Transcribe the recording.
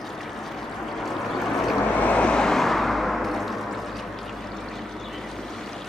(no speech)